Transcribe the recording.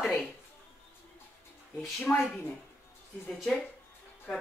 3. E și mai bine. Știți de ce? Că